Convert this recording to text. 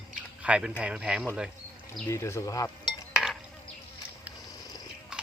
ไข่เป็นแผงเป็นแผงหมดเลย ดีต่อสุขภาพ